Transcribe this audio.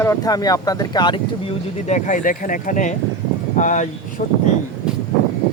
অর্থে আমি আপনাদেরকে আরেকটু ভিউ যদি দেখাই, দেখেন এখানে সত্যি।